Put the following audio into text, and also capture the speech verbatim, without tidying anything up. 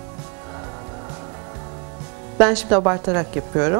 Ben şimdi abartarak yapıyorum.